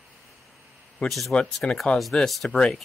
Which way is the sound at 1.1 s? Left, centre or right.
Centre.